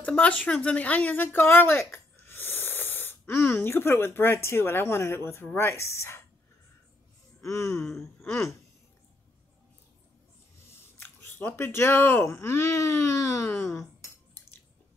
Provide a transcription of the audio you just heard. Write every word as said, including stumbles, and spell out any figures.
The mushrooms and the onions and garlic. Mmm, you could put it with bread too, but I wanted it with rice. Mmm, mmm. Sloppy Joe. Mmm.